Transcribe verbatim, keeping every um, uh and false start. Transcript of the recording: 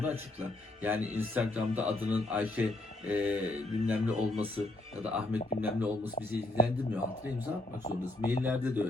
Açıkla. Yani Instagram'da adının Ayşe e, bilmem ne olması ya da Ahmet bilmem ne olması bizi ilgilendirmiyor. Altına imza atmak zorundasın. Maillerde de öyle.